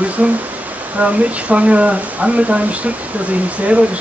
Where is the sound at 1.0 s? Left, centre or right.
Right.